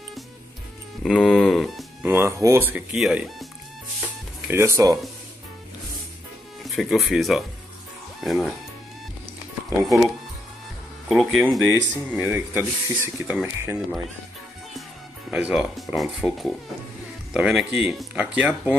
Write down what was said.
Numa rosca aqui, aí. Veja só. O que foi que eu fiz, ó. Vendo? Então coloquei um desse. Meu, aqui tá difícil aqui, tá mexendo demais. Mas ó, pronto, focou. Tá vendo aqui? Aqui é a ponta.